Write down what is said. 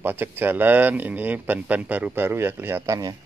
Pajak jalan, ini ban-ban baru-baru ya kelihatan ya.